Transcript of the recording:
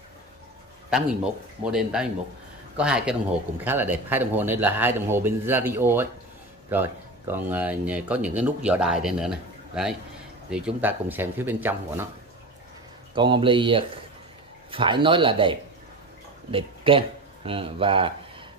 8001, model 81. Có hai cái đồng hồ cũng khá là đẹp. Hai đồng hồ này là hai đồng hồ bên Radio ấy. Rồi còn có những cái nút dò đài đây nữa này. Đấy, thì chúng ta cùng xem phía bên trong của nó. Con âm ly phải nói là đẹp, đẹp keng và.